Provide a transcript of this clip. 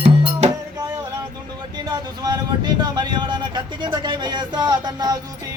దుండు కొట్టినా దుస్మాను కొట్టినా మరి ఎవడన్నా కత్తి కింద కైమ చేస్తా అతను నాకు చూపి.